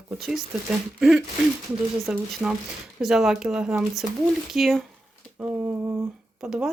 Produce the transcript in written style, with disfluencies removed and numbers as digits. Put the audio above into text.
Чистити. Дуже зручно. Взяла кілограм цибульки по